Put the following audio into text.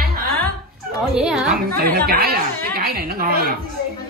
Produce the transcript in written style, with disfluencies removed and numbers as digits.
Ủa vậy hả? Không, tùy theo trái à, cái trái này nó ngon à.